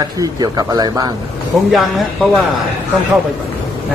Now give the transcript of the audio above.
ที่เกี่ยวกับอะไรบ้าง คงยังฮะเพราะว่าต้องเข้าไปก่อน